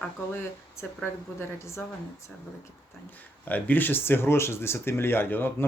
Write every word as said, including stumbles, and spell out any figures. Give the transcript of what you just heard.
А коли цей проект буде реалізований, це велике питання. Е, Більшість цих грошей з десяти мільярдів, ну,